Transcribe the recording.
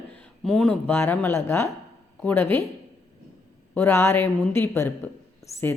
3 வரமிளகா, கூடவே ஒரு 6 முந்திரி பருப்பு சேர்த்து.